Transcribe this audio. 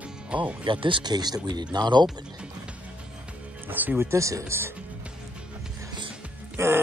Oh, we got this case that we did not open. Let's see what this is.